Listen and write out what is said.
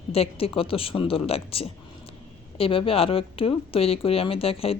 দেখতে কত সুন্দর লাগছে। এভাবে আরও একটু তৈরি করে আমি দেখাই।